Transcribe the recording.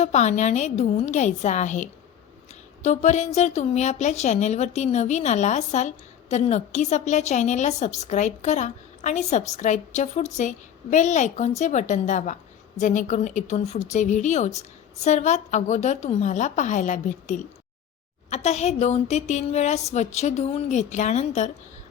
पाण्याने धुवून घ्यायचा आहे. तोपर्यंत जर तुम्ही आपल्या चॅनेलवरती नवीन आला असाल तर नक्कीच आपल्या चॅनेलला सबस्क्राईब करा आणि सबस्क्राईबच्या पुढचे बेल आयकॉनचे बटन दाबा, जेणेकरून इथून पुढचे व्हिडिओज सर्वात अगोदर तुम्हाला पाहायला भेटतील. आता हे 2 ते 3 वेळा स्वच्छ धुवून घेतल्यानंतर.